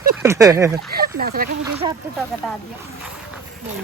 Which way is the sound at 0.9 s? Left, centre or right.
Right.